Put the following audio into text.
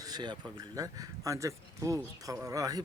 Şey yapabilirler. Ancak bu rahip.